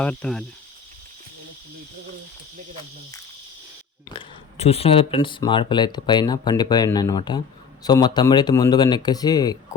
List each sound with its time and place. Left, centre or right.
0.0 s speech: centre
4.1 s speech: left